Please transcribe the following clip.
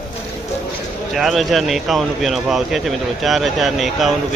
4051 રૂપિયાનો ભાવ છે મિત્રો, 4051 રૂપિયા.